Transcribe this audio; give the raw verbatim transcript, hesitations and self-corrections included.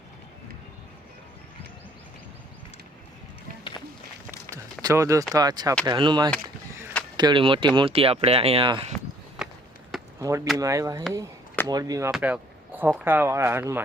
જો દોસ્તો, આ છે આપણે હનુમાન, કેવડી મોટી મૂર્તિ. આપણે અહીંયા મોરબીમાં આવ્યા છે. મોરબીમાં આપણે ખોખરાવાળા હનુમાન.